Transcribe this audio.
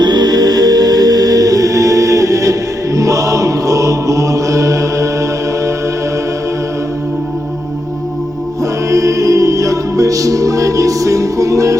Мамко, буде. Гей, якби ж мені, синку, не